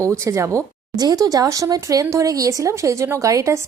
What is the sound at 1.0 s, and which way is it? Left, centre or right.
Speech, right.